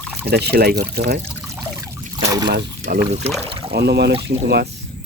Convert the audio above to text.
এটা সেলাই করতে হয়, তাই মাছ ভালো ঢোকে। অন্য মানুষ কিন্তু মাছ।